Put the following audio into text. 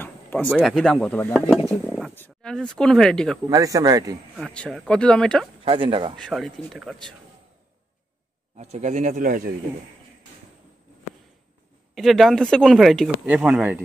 ওই একই দাম, কতবার দাম কিছু। আচ্ছা, কোন ভ্যারাইটি কাকু? ম্যালিসিয়াম ভ্যারাইটি। আচ্ছা, কত দাম এটা? 3.5 টাকা। 3.5 টাকা। আচ্ছা। আচ্ছা, গাজিনা তোলা হয়েছে এদিকে। এটা ডানথাসে কোন ভ্যারাইটি কাকু? F1 variety.